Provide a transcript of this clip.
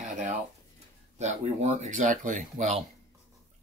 Had out that we weren't exactly, well,